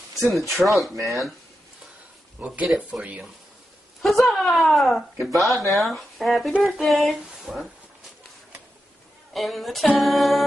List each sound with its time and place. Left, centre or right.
0.2 s speech: centre
2.4 s speech: centre
4.0 s speech: centre
9.3 s speech: centre